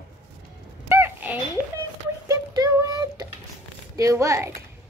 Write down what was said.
Is there any way we can do it? Do what?